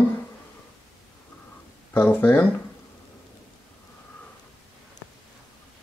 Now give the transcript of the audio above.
Paddle fan.